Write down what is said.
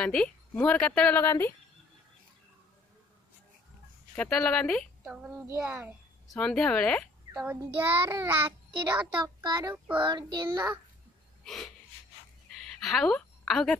ଲଗାନ୍ତି ମୁହଁରେ କେତେବେଳେ ଲଗାନ୍ତି? କେତେବେଳେ ଲଗାନ୍ତି? ସନ୍ଧ୍ୟାରେ। ସନ୍ଧ୍ୟାବେଳେ? ସନ୍ଧ୍ୟାରେ, ରାତିର, ସକାଳୁ, ପରଦିନ। ଆଉ।